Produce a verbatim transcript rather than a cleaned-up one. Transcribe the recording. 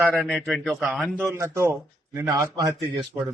అనేటువంటి ఒక ఆందోళనతో నిన్న ఆత్మహత్య చేసుకోవడం.